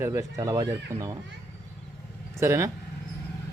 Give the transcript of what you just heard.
Celebration చాలా బాగా జరుపుకుందామా, సరేనా?